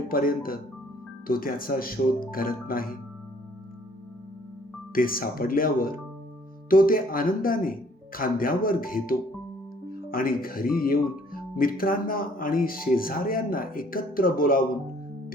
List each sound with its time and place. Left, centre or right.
0.1 s speech: left
4.9 s speech: left